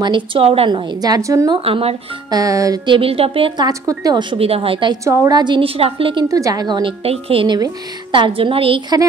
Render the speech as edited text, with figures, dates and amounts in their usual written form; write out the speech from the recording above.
মানে চওড়া নয়, যার জন্য আমার টেবিল টপে কাজ করতে অসুবিধা হয়। তাই চওড়া জিনিস রাখলে কিন্তু জায়গা অনেকটাই খেয়ে নেবে, তার জন্য। আর এইখানে